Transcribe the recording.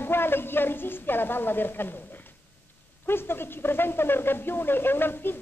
Quale gli resiste alla palla del cannone. Questo che ci presentano il gabbione è un anfibio.